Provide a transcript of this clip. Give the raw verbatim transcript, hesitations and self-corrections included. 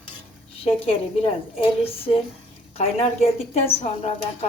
Şekeri biraz erisin. Kaynar geldikten sonra ben